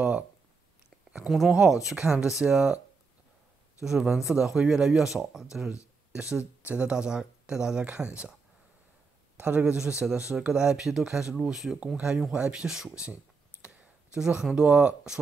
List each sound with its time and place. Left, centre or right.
1.5 s speech: centre
3.8 s speech: centre
9.4 s a man's voice: centre